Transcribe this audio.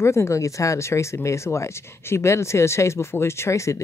Brooklyn gonna get tired of Tracy mess. Watch. She better tell Chase before Tracy.